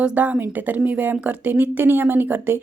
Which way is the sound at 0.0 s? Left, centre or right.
Right.